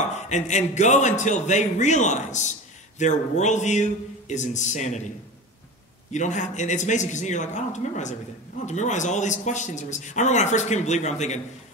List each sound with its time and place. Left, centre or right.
0.1 s a man's voice: left
6.1 s a man's voice: left